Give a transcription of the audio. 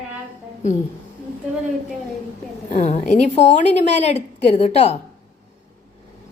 ആ, ഇനി ഫോണിന് മേലെ എടുക്കരുത് കേട്ടോ.